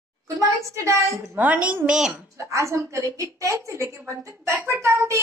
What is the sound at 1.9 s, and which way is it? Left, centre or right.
Speech, centre.